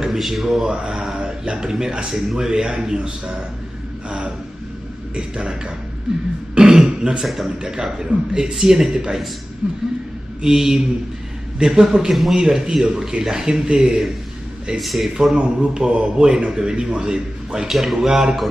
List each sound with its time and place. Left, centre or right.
0.0 s speech: centre
0.7 s speech: right
5.1 s speech: right
6.5 s throat clearing: centre
7.0 s a man's voice: centre
7.6 s a man's voice: centre
9.6 s speech: right
10.4 s a man's voice: centre
14.8 s speech: centre
15.3 s speech: right
17.6 s a man's voice: centre